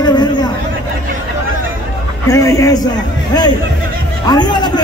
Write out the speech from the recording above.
Verga. ¡Qué belleza! ¡Hey! ¡Arriba la